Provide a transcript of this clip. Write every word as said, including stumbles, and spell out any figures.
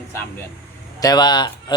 สามเดือน แต่ว่า